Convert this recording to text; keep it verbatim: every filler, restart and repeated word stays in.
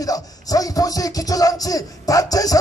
서귀포시 기초자치 단체.